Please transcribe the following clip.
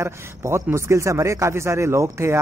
बहुत मुश्किल से मरे, काफ़ी सारे लोग थे।